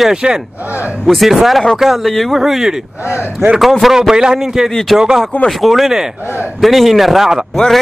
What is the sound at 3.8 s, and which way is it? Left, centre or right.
Speech, centre.